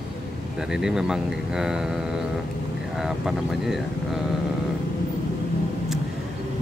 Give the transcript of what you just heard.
Dan ini memang apa namanya ya,